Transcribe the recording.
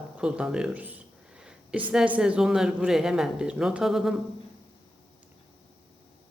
Kullanıyoruz. İsterseniz onları buraya hemen bir not alalım.